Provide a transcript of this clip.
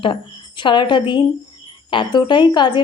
সারাটা দিন এতটাই কাজের।